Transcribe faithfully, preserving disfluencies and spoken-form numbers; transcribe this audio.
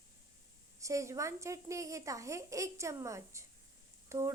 Schezwan चटणी घेत आहे एक चम्मच. थोडं.